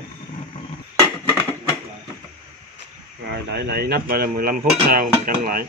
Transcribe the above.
Rồi đậy nắp lại là 15 phút sau mình canh lại.